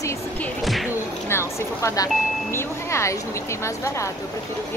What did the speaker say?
Isso, querido. Não, se for pra dar R$1.000 no item mais barato, eu prefiro vir.